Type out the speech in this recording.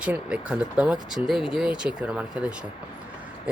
Ve kanıtlamak için de videoya çekiyorum arkadaşlar.